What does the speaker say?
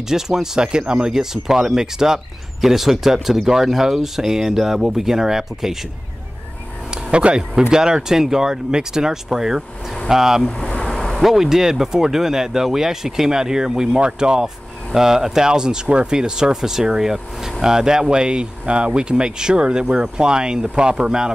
Just 1 second, I'm going to get some product mixed up, get us hooked up to the garden hose, and we'll begin our application. Okay, we've got our TenGuard mixed in our sprayer. What we did before doing that though, we actually came out here and we marked off 1,000 square feet of surface area. That way we can make sure that we're applying the proper amount of